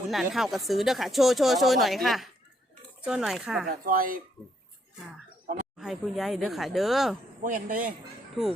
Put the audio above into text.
นั่นเฮากระซื้อเด้อค่ะ โชว์โชว์โชว์หน่อยค่ะ โชว์หน่อยค่ะ ซอย ค่ะ ให้ผู้ใหญ่เด้อค่ะ เด้อ บ่เห็นเด้ ถูก